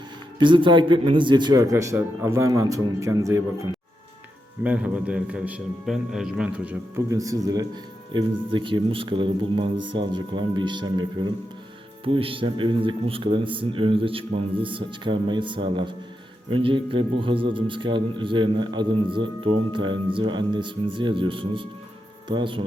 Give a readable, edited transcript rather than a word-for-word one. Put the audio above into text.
Bizi takip etmeniz yetiyor arkadaşlar. Allah'a emanet olun. Kendinize iyi bakın. Merhaba değerli kardeşlerim. Ben Ercüment Hoca. Bugün sizlere evinizdeki muskaları bulmanızı sağlayacak olan bir işlem yapıyorum. Bu işlem evinizdeki muskaların sizin önünüze çıkarmayı sağlar. Öncelikle bu hazırladığımız kağıdın üzerine adınızı, doğum tarihinizi ve anne isminizi yazıyorsunuz. Daha sonra